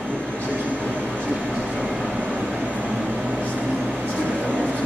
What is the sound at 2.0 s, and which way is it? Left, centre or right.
Vehicle, right.